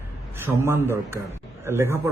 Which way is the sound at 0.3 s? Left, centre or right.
Centre.